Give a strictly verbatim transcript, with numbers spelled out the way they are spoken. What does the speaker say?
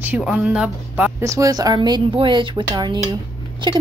Two on the box. This was our maiden voyage with our new chicken.